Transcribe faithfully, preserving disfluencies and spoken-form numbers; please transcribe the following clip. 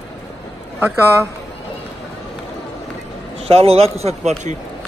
Aká? Charlotte, ako sa ti páči?